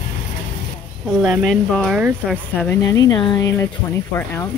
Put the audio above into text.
The lemon bars are $7.99 a 24 ounce.